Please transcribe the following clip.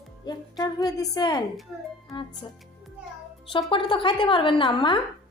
একটা হয়ে দিছেন? আচ্ছা, সব কটা তো খাইতে পারবেন না আম্মা।